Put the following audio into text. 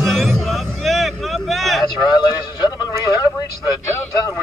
That's right, ladies and gentlemen, we have reached the downtown.